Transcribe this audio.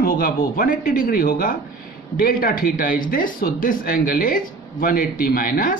होगा वो 180 degree होगा। Delta theta is this, so this angle is 180 minus।